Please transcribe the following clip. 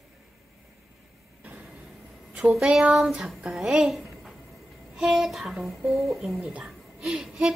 조배염 작가의 해당호입니다.